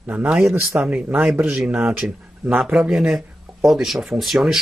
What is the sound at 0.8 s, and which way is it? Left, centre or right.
A man's voice, right.